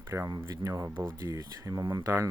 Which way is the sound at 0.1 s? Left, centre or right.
Right.